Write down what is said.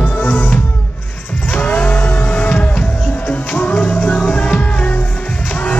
Je te prends dans.